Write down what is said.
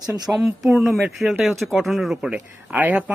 সম্পূর্ণ মেটেরিয়ালটাই হচ্ছে কটনের উপরে, 2.5 হাত।